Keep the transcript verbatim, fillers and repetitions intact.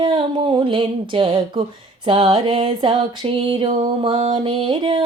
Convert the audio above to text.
ములెంచకు సారసాక్షి రోమానేర.